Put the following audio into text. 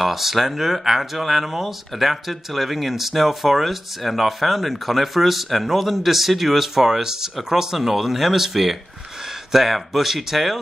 Are slender, agile animals adapted to living in snow forests and are found in coniferous and northern deciduous forests across the northern hemisphere. They have bushy tails.